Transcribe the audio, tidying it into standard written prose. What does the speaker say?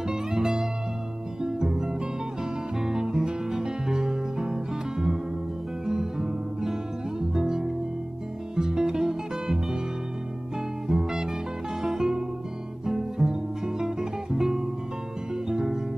(no speech)